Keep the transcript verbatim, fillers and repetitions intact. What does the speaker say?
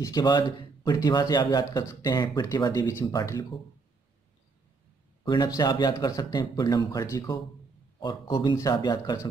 इसके बाद प्रतिभा से आप याद कर सकते हैं प्रतिभा देवी सिंह पाटिल को, प्रणब से आप याद कर सकते हैं प्रणब मुखर्जी को, और कोविंद से आप याद कर सकते।